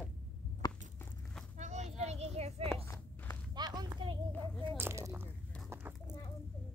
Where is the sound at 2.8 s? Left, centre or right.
Centre.